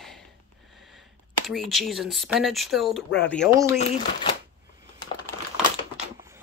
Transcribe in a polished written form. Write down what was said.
3 cheese and spinach filled ravioli.